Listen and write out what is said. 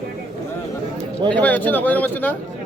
వచ్చిందా భోజనం వచ్చిందా?